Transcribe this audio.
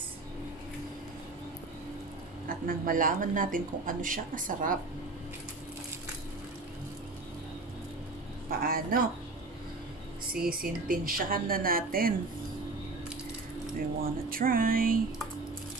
At nang malaman natin kung ano siya kasarap. Paano? Sisintensyahan na natin. I wanna try.